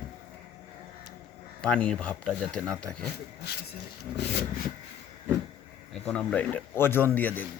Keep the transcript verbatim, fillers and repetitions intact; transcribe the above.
পানির ভাবটা যাতে না থাকে। এখন আমরা এটা ওজন দিয়ে দেখব।